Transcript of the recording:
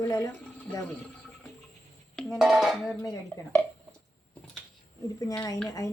ഇതാവില്ല. ഇങ്ങനെ നേർമയിൽ അടിക്കണം. ഇതിപ്പോൾ ഞാൻ അതിന്.